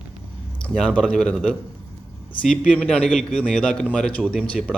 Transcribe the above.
ഞാൻ പറഞ്ഞു വരുന്നത്, CPM-ന്റെ അണികൾക്ക് നേതാക്കന്മാരെ ചോദ്യം ചെയ്യപ്പെടാൻ.